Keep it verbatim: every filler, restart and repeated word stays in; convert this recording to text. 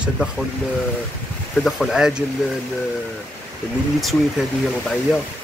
تدخل تدخل عاجل لتسوية هذه الوضعية.